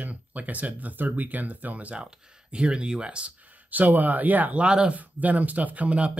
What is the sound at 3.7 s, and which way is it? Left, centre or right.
Speech, right.